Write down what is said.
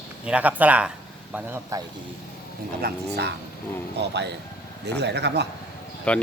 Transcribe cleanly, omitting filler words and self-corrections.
นี่แหละครับศาลาบ้านนาท่อมใต้ที่เพิ่นกำลังสิสร้างต่อไปเรื่อยๆนะครับเนาะ ตอน